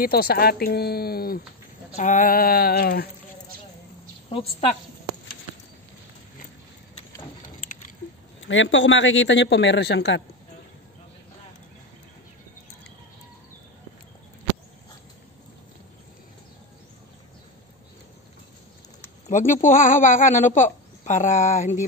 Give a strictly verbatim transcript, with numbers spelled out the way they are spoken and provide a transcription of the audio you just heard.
Dito sa ating uh, rootstock. Ayan po, kung makikita nyo po, meron siyang cut. Huwag nyo po hahawakan, ano po, para hindi